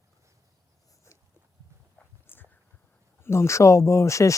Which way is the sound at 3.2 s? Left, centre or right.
Left.